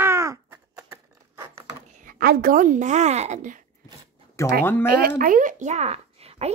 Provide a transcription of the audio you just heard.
I've gone mad. Gone mad? Are you? Yeah. Are you?